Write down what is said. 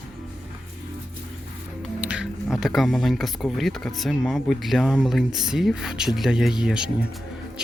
А така маленька сковорідка — це, мабуть, для млинців чи для яєшні.